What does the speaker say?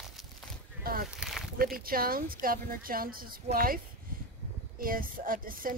Libby Jones, Governor Jones's wife, is a descendant.